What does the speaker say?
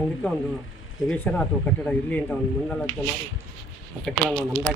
ಸಂಘಕ್ಕೆ ಒಂದು ನಿವೇಶನ ಅಥವಾ ಕಟ್ಟಡ ಇರಲಿ ಅಂತ ಒಂದು ಮುಂದಾಲೋಚನೆ ಮಾಡಿ ಆ ಕಟ್ಟಡನ ನಮ್ಮದಾಗಿ.